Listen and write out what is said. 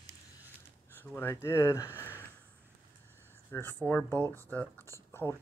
So what I did, there's four bolts that hold